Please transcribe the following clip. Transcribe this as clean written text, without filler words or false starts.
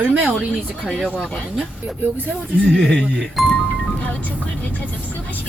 열매 어린이집 가려고 하거든요. 여기 세워주시면 예. 바우처콜 배차 접수하시겠.